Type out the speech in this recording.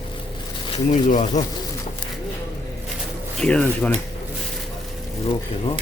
주문이 들어와서 일하는 시간에 이렇게 해서.